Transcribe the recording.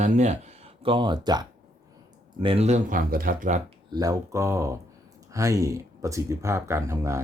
นั้นเนี่ยก็จะ เน้นเรื่องความกระทัดรัดแล้วก็ ให้ประสิทธิภาพการทำงาน